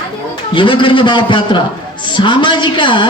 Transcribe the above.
ಯುವಕರದ್ದು ಬಹಳ ಪಾತ್ರ. ಸಾಮಾಜಿಕ.